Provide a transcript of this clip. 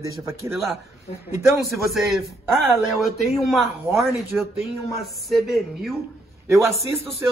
Deixa pra aquele lá. Então, se você... Ah, Léo, eu tenho uma Hornet, eu tenho uma CB1000, eu assisto